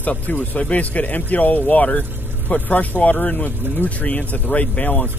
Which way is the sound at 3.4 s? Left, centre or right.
Left.